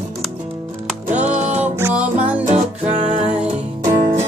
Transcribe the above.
No woman, no cry.